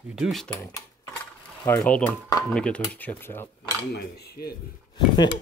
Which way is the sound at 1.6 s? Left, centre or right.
Centre.